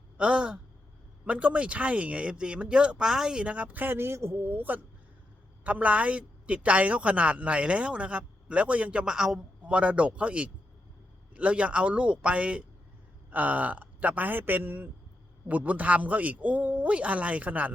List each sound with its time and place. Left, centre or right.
0.2 s a woman's voice: centre